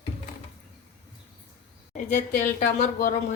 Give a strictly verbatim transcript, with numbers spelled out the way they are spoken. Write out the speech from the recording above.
এই যে তেলটা আমার গরম।